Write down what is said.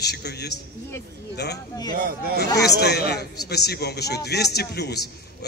Есть? Есть. Да? Вы выстояли. Спасибо вам большое. 200 плюс.